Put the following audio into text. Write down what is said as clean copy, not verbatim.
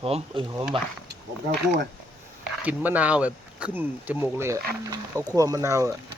หอมเออหอมว่ะ ผมข้าวคั่ว กลิ่นมะนาวแบบขึ้นจมูกเลยอ่ะข้าวคั่วมะนาวอ่ะ